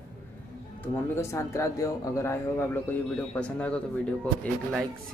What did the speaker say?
तो मम्मी को शांत करा दिया। अगर I hope आप लोग को ये वीडियो पसंद आएगा तो वीडियो को एक लाइक।